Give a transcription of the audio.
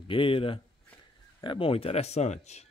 Fogueira. É bom, interessante.